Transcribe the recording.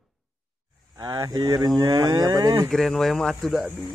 Akhirnya. Maknya pada migrain wae mah atuh da.